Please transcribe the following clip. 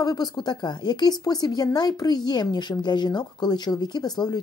Випуску така: який спосіб є найприємнішим для жінок, коли чоловіки висловлюють